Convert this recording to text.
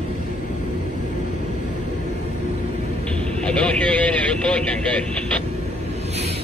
I don't hear any reporting, guys.